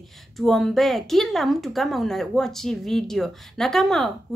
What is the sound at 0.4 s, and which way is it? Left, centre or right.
A woman's voice, centre.